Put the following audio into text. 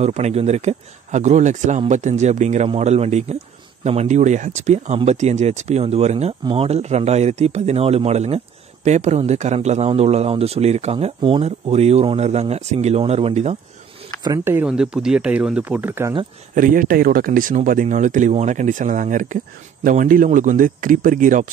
விற்பனைக்கு வந்திருக்கு. அக்ரோலெக்ஸில் 55 அப்படிங்கிற மாடல் வண்டிங்க. இந்த வண்டியுடைய HP 55 HP வந்து வருங்க. மாடல் 2014 மாடலுங்க. பேப்பர் வந்து கரண்ட்டில் தான் வந்து உள்ளதாக வந்து சொல்லியிருக்காங்க. ஓனர் ஒரே ஒரு ஓனர் தாங்க, சிங்கிள் ஓனர் வண்டி தான். ஃப்ரண்ட் டயர் வந்து புதிய டயர் வந்து போட்டிருக்காங்க. ரியர் டயரோட கண்டிஷனும் பார்த்தீங்கன்னாலும் தெளிவான கண்டிஷனில் தாங்க இருக்குது. இந்த வண்டியில் உங்களுக்கு வந்து க்ரீப்பர் கீர் ஆப்ஷன்.